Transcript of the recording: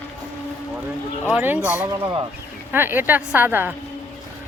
Orange. আলাদা আলাদা। হ্যাঁ, এটা সাদা।